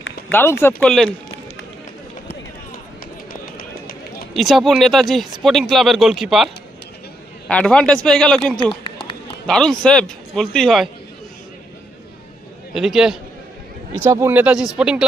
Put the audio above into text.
দারুণ সেভ করলেন ইছাপুর নেতাজি স্পোর্টিং ক্লাবের গোলকিপার। অ্যাডভান্টেজ পেয়ে গেল কিন্তু, দারুণ সেভ বলতেই হয়। এদিকে ইছাপুর নেতাজি স্পোর্টিং ক্লাব।